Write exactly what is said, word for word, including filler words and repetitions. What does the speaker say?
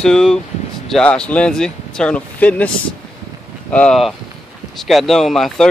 YouTube, it's Josh Lindsey, Eternal Fitness. Uh, just got done with my third.